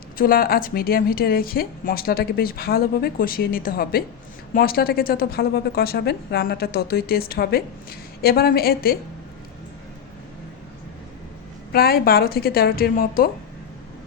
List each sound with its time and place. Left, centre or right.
0.2 s a woman's voice: left
11.7 s a woman's voice: left